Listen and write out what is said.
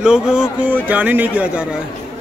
लोगों को जाने नहीं दिया जा रहा है।